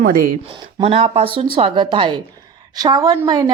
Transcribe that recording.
मध्ये मनापासून स्वागत आहे. श्रावण महिन्यात.